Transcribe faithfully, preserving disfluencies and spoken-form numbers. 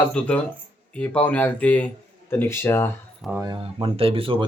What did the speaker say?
आलतो तर हे पाहुणे आले ते तनिक्षा म्हणताय बी सोबत.